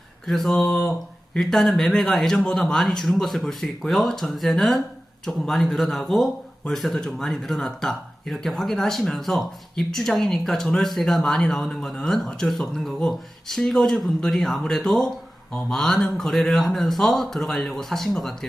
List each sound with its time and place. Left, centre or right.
0.3 s speech: centre